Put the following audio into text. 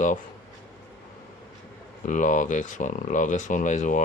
Of log x formula. Log x formula is what?